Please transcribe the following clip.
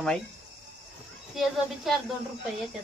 माई? ते जो बी 4-2 रुपये येतात.